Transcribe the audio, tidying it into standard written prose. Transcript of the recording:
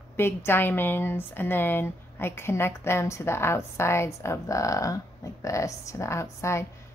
big diamonds, and then I connect them to the outsides of the, like this, to the outside.